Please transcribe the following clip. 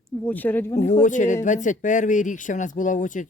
В очередь вони В очередь, ходили. 21 рік ще в нас була очередь.